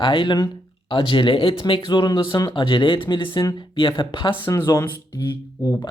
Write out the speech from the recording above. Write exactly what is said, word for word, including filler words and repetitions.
Beeilen. Acele etmek zorundasın. Acele etmelisin. Wir verpassen sonst die U-Bahn.